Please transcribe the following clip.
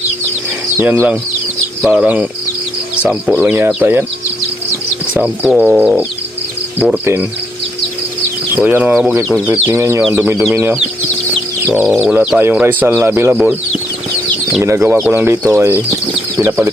Yan lang. Parang 10 lang yata yan. 10 o 14. So yan mga kabukid, kung titingnan nyo, ang dumi-dumi niyo. So wala tayong rice hull na available. Ang ginagawa ko lang dito ay pinapalit.